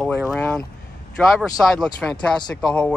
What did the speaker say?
The way around. Driver's side looks fantastic the whole way.